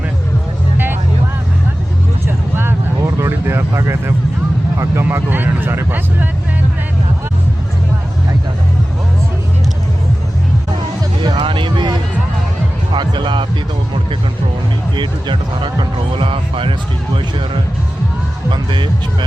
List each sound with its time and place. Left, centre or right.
2.2 s vehicle: right
5.1 s speech: right
11.2 s music: right
12.9 s music: right
14.9 s speech: right
18.5 s speech: right